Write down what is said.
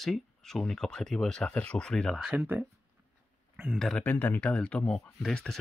Sí, su único objetivo es hacer sufrir a la gente. De repente, a mitad del tomo de este